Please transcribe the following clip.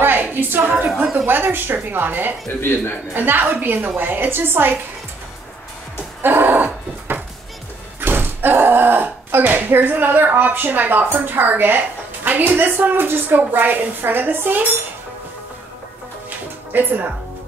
Right, you still have to put the weather stripping on it. It'd be a nightmare. And that would be in the way. It's just like, ugh. Ugh. Okay, here's another option I got from Target. I knew this one would just go right in front of the sink. It's a no.